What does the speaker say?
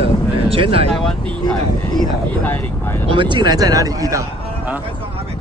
全台湾第一台，第一台领牌的。我们进来在哪里遇到？啊？